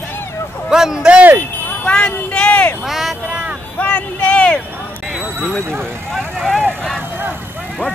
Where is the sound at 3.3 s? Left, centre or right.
Right.